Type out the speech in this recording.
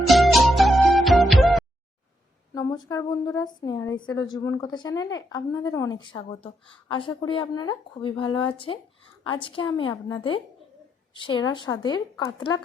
নমস্কার বন্ধুরা, স্নেহা রেসেল ও জীবনকথা চ্যানেলে আপনাদের অনেক স্বাগত। আশা করি আপনারা খুবই ভালো আছেন। আজকে আমি আপনাদের সেরা স্বাদের কাতলা।